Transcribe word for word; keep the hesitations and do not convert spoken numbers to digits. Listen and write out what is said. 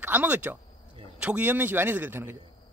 까먹었죠. 예. 초기 연면식 안 해서 그렇다는 거죠.